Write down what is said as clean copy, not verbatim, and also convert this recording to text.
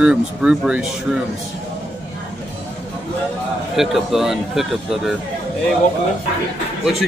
Shrooms, Brewberry shrooms. Pick a bun, pick a booger. Hey, welcome in. What you